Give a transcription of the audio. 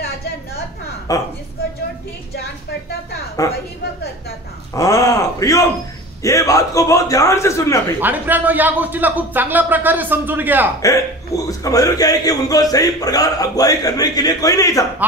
राजा न था, जिसको जो ठीक जान पड़ता था, वही वह करता था। हाँ प्रियो, ये बात को बहुत ध्यान से सुनना प्रियो। आणि प्रियांनो, या गोष्टीला खूप चांगल्या प्रकारे समजून घ्या. उसका मतलब क्या है कि उनको सही प्रकार अगुवाई करने के लिए कोई नहीं था।